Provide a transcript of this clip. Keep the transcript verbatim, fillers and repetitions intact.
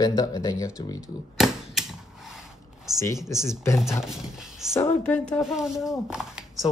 Bent up and then you have to redo. See, this is bent up. So bent up, oh no. So.